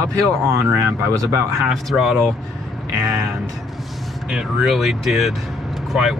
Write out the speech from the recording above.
Uphill on-ramp, I was about half throttle and it really did quite